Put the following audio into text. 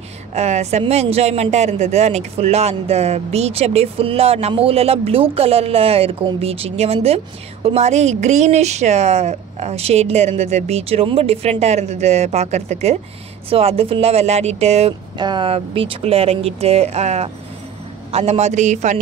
செம்ம என்ஜாய்மெண்ட்டாக இருந்தது அன்றைக்கி ஃபுல்லாக. அந்த பீச் அப்படியே ஃபுல்லாக நம்ம ஊர்லலாம் ப்ளூ கலரில் இருக்கும் பீச், இங்கே வந்து ஒரு மாதிரி க்ரீனிஷ் ஷேடில் இருந்தது பீச். ரொம்ப டிஃப்ரெண்ட்டாக இருந்தது பார்க்குறதுக்கு. ஸோ அது ஃபுல்லாக விளையாடிட்டு பீச்சுக்குள்ளே இறங்கிட்டு அந்த மாதிரி ஃபன்.